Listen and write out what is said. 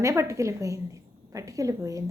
పట్టుకెళ్ళిపోయింది.